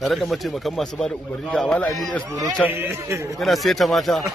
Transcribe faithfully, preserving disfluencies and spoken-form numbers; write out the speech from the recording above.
Tare da mataimakan masu bada umarni, ga Awala Aminu S Bono can yana seta mata.